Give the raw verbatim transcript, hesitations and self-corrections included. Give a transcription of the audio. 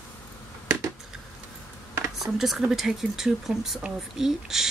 So I'm just going to be taking two pumps of each.